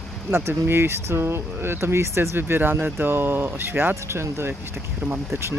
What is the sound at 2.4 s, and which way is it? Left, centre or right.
Speech, right.